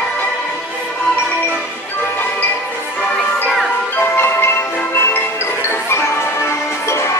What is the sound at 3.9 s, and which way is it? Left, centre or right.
Music, left.